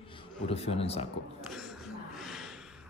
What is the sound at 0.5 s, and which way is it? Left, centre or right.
Speech, centre.